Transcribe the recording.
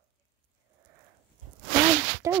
I don't.